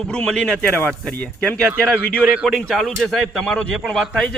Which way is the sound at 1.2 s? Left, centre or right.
Left.